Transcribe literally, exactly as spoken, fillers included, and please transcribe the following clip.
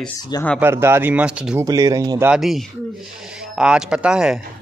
यहाँ पर दादी मस्त धूप ले रही हैं। दादी आज पता है।